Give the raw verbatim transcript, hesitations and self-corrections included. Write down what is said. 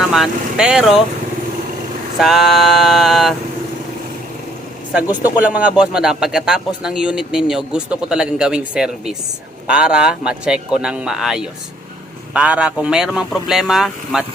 Naman. Pero sa sa gusto ko lang, mga boss, madam, pagkatapos ng unit ninyo, gusto ko talagang gawing service para ma-check ko ng maayos. Para kung mayroon mang problema, ma-